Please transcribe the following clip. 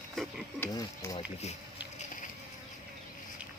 อร่อยจริงๆ